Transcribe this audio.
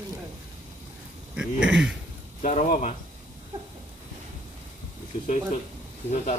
Iya. Cak Rowo, Mas. Susu Cak.